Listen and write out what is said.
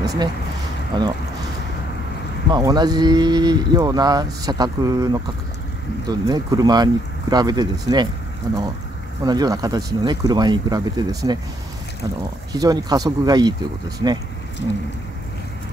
ですね。まあ、同じような車格のね、車に比べてですね、同じような形のね、車に比べてですね、非常に加速がいいということですね。うん。